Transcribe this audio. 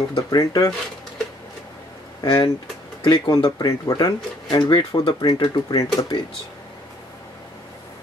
Of the printer and click on the print button and wait for the printer to print the page.